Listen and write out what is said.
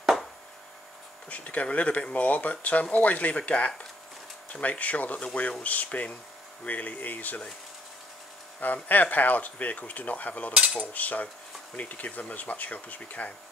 Push it together a little bit more, but always leave a gap to make sure that the wheels spin really easily. Air-powered vehicles do not have a lot of force, so we need to give them as much help as we can.